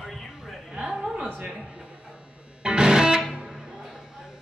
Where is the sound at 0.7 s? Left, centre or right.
Centre.